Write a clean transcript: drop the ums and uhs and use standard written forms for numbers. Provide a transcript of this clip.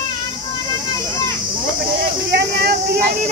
Biryani.